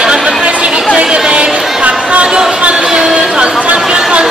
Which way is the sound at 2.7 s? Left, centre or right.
Right.